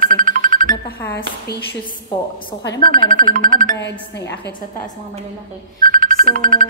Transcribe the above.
Kasi napaka-spacious po. So, halimbawa, meron kayong mga beds na iakyat sa taas, mga malalaki. So,